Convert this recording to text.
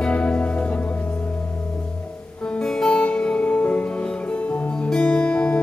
(no speech)